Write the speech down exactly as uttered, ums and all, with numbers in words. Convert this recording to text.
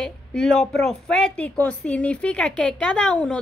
Lo profético significa que cada uno